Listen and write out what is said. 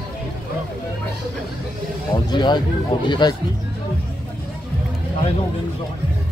En direct, en direct. T'as raison, on vient nous.